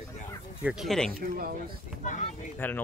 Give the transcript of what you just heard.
You're kidding. 2 hours. Had an